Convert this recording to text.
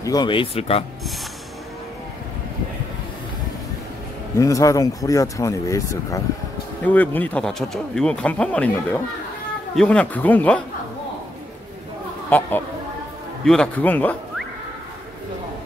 이건 왜 있을까? 인사동 코리아타운이 왜 있을까? 이거 왜 문이 다 닫혔죠? 이건 간판만 있는데요? 이거 그냥 그건가? 이거 다 그건가?